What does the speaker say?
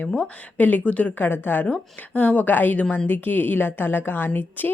పెళ్లి కూతురు కడతారు. ఒక 5 మందికి ఇలా తలకు ఆనిచ్చి.